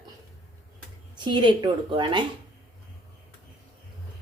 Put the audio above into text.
ചീര ഇട്ട് കൊടുക്കുവാണേ.